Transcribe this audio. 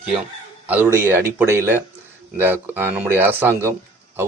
முக்கியம். அதனுடைய அடிப்படையில் இந்த நம்முடைய அரசாங்கம்.